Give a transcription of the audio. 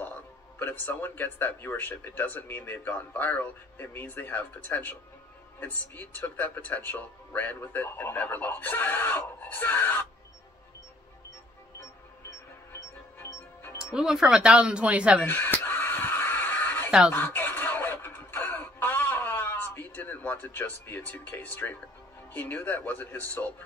Long. But if someone gets that viewership, it doesn't mean they've gone viral, it means they have potential. And Speed took that potential, ran with it, and never looked back. Shut up! Shut up! We went from 1,027,000. Speed didn't want to just be a 2K streamer. He knew that wasn't his sole